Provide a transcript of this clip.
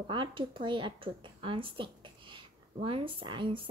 Want to play a trick on Stink. Once.